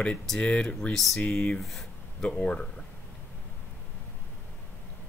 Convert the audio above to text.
But it did receive the order.